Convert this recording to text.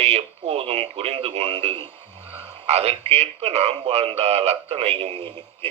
எப்போதும் புரிந்து கொண்டு அதற்கேற்ப நாம் வாழ்ந்தால் அத்தனையும் இனித்தே.